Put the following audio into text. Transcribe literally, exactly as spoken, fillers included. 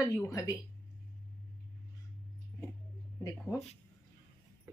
You है बे, देखो।